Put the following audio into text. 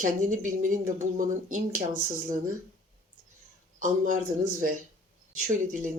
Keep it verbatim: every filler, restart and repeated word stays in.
Kendini bilmenin ve bulmanın imkansızlığını anlardınız ve şöyle dillenir.